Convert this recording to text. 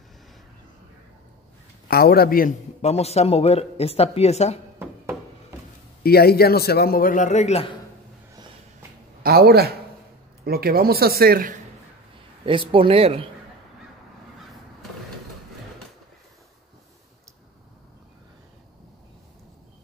Ahora bien, vamos a mover esta pieza y ahí ya no se va a mover la regla. Ahora, lo que vamos a hacer es poner